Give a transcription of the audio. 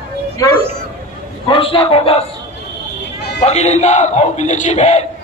घोषणा बोगस. भगिनींना भाऊबीजेची भेट.